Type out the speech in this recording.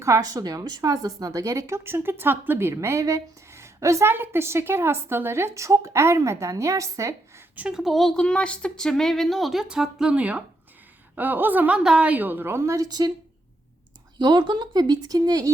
Karşılıyormuş. Fazlasına da gerek yok çünkü tatlı bir meyve. Özellikle şeker hastaları çok ermeden yerse, çünkü bu olgunlaştıkça meyve ne oluyor? Tatlanıyor. O zaman daha iyi olur onlar için. Yorgunluk ve bitkinliğe iyi.